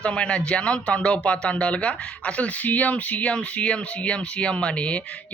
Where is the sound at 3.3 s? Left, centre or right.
Left.